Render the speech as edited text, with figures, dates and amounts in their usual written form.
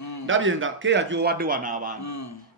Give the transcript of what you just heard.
Ndabye nga keya gy'owadde wano abantu.